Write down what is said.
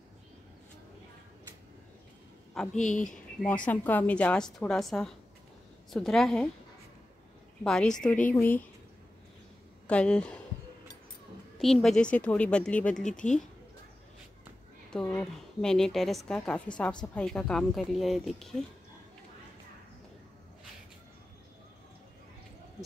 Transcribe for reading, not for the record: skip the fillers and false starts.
अभी मौसम का मिजाज थोड़ा सा सुधरा है, बारिश तो नहीं हुई। कल 3 बजे से थोड़ी बदली बदली थी, तो मैंने टेरेस का काफ़ी साफ़ सफाई का काम कर लिया है। देखिए।